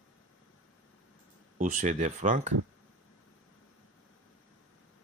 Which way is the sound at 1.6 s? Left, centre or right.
Right.